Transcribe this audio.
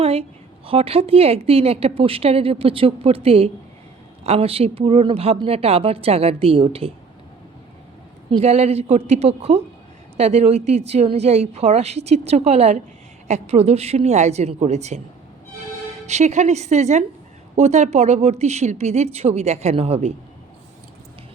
হঠাৎই একদিন একটা পোস্টারের উপর চোখ পড়তে আমার সেই পুরনো ভাবনাটা আবার চাগার দিয়ে ওঠে। গ্যালারির কর্তৃপক্ষ তাদের ঐতিহ্য অনুযায়ী ফরাসি চিত্রকলার এক প্রদর্শনী আয়োজন করেছেন। সেখানে সেজান ও তার পরবর্তী শিল্পীদের ছবি দেখানো হবে।